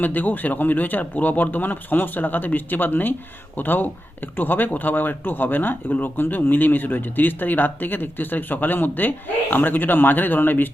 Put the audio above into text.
দিকেও সেরকমই রয়েছে। আর পূর্ব বর্ধমানে সমস্ত এলাকাতে বৃষ্টিপাত নেই, কোথাও একটু হবে, কোথাও আবার একটু হবে না, এগুলো কিন্তু মিলিমিশে রয়েছে। 30 তারিখ রাত থেকে 31 তারিখ সকালের মধ্যে আমরা কিছুটা মাঝারি ধরনের বৃষ্টি।